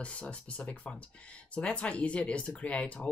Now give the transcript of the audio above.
This specific font. So that's how easy it is to create a whole